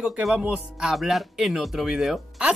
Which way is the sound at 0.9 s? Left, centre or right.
Centre.